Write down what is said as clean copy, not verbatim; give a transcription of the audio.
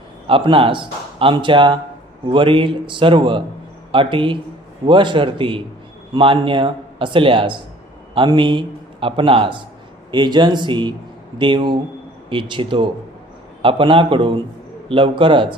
आपणास आमच्या वरील सर्व अटी व शर्ती मान्य असल्यास आम्ही आपणास एजन्सी देऊ इच्छितो. आपणाकडून लवकरच.